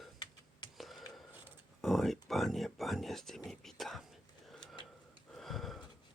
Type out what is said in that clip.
Oj, panie, panie, z tymi bitami.